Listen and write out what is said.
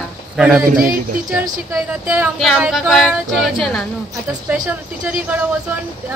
जे Stitcher शिकयता ते आमकां कळचें ना न्हू. आतां स्पेशल टिचरी कडेन वचोन.